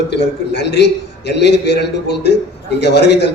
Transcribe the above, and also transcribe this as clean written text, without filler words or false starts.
குடும்பத்தினருக்கு நன்றி. என் மீது பேரன்பு கொண்டு இங்கே வருகை தந்த.